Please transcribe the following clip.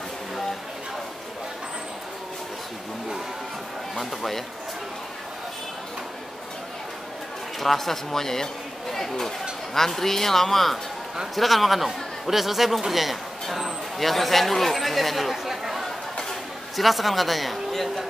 Versi jumbo. Mantap Pak ya. Terasa semuanya ya. Tuh, ngantrinya lama. Silakan makan dong. Udah selesai belum kerjanya? Ya selesaiin dulu, selesaiin dulu. Silakan katanya.